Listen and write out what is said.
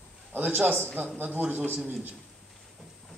Але час на дворі зовсім інший.